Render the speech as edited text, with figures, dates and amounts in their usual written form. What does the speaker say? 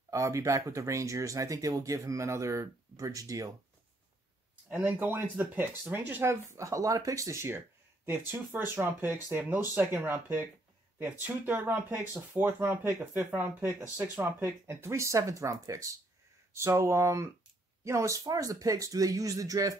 be back with the Rangers, and I think they will give him another bridge deal. And then going into the picks. The Rangers have a lot of picks this year. They have 2 first-round picks. They have no second-round pick. They have 2 third-round picks, a fourth-round pick, a fifth-round pick, a sixth-round pick, and 3 seventh-round picks. So, you know, as far as the picks, do they use the draft